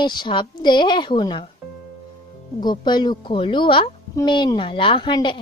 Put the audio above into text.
ශබ්දය ඇහුණා. ගොපලු කොළුවා මේ නලා හඬ.